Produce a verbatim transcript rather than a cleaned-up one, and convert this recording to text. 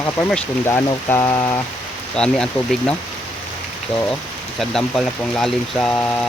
Ka-farmers kung gaano ka kami ang tubig, no. So, oh, isang dampal na po ang lalim sa.